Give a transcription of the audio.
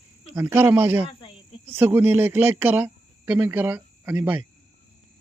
आणि करा माझ्या सगुणीला एक लाईक करा, कमेंट करा आणि बाय.